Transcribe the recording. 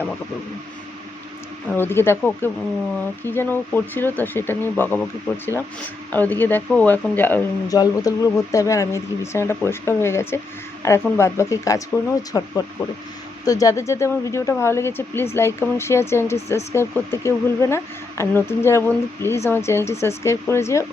জামা কাপড়গুলো। আর ওদিকে দেখো ওকে কী যেন ও করছিল, তো সেটা নিয়ে বকাবকি করছিলাম। আর ওদিকে দেখো ও এখন জল বোতলগুলো ভরতে হবে, আর আমি এদিকে বিছানাটা পরিষ্কার হয়ে গেছে, আর এখন বাদবাকি কাজ করে নেবো ঝটপট করে। তো যাদের যাদের আমার ভিডিওটা ভালো লেগেছে please like, comment, share, চ্যানেলটি সাবস্ক্রাইব করতে কেউ ভুলবে না। আর নতুন যারা বন্ধু প্লিজ আমার চ্যানেলটি সাবস্ক্রাইব করে যেও।